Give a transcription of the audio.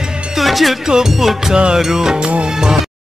तुझको पुकारूं माँ।